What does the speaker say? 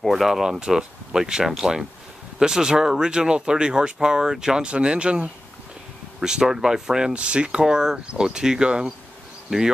Board out onto Lake Champlain. This is her original 30 horsepower Johnson engine, restored by friend Secor, Otego, New York.